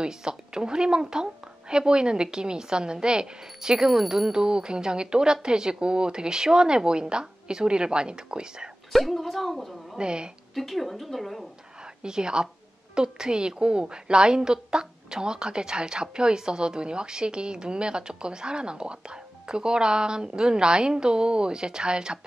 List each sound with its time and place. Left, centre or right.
0.0 s a woman's voice: centre
9.1 s a woman's voice: centre
9.9 s a woman's voice: right
10.5 s a woman's voice: centre
11.8 s a woman's voice: right